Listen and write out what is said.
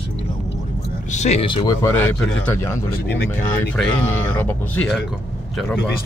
Lavori magari. Sì, se vuoi fare per tagliando le gomme, i freni, roba così, ecco. Cioè, roba.